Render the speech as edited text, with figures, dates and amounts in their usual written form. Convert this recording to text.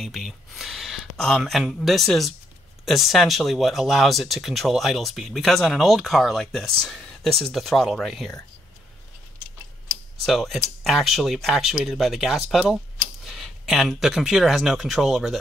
Maybe. And this is essentially what allows it to control idle speed, because on an old car like this, this is the throttle right here. So it's actually actuated by the gas pedal, and the computer has no control over this.